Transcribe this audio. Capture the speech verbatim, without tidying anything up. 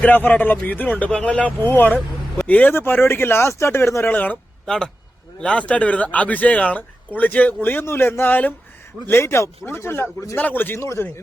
ഗ്രാഫറായിട്ടുള്ള മിഥുനുണ്ട്. അപ്പൊ ഞങ്ങളെല്ലാം പോവാണ്. ഏത് പരിപാടിക്ക് ലാസ്റ്റ് ആയിട്ട് വരുന്ന ഒരാൾ കാണും. താണ്ട ലാസ്റ്റ് ആയിട്ട് വരുന്ന അഭിഷേകാണ്. കുളിച്ച്, കുളിയൊന്നുമില്ല, എന്നാലും ലേറ്റ് ആവും. കുളിച്ചില്ല, ഇന്നലെ കുളിച്ചു, ഇന്ന് കുളിച്ചു നീ.